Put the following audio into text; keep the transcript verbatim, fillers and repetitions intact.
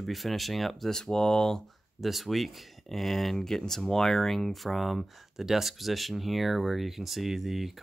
We'll be finishing up this wall this week and getting some wiring from the desk position here where you can see the